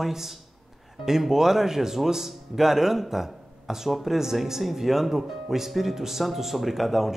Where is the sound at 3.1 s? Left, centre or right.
Centre.